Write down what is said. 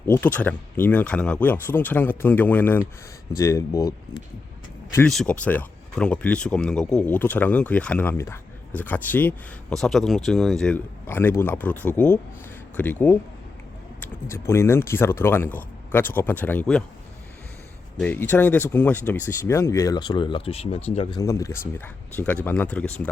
오토 차량이면 가능하고요. 수동 차량 같은 경우에는 이제 뭐 빌릴 수가 없어요. 그런 거 빌릴 수가 없는 거고, 오토 차량은 그게 가능합니다. 그래서 같이 사업자 등록증은 이제 아내분 앞으로 두고, 그리고 이제 본인은 기사로 들어가는 거가 적합한 차량이고요. 네, 이 차량에 대해서 궁금하신 점 있으시면 위에 연락처로 연락 주시면 친절하게 상담드리겠습니다. 지금까지 만난트럭이었습니다.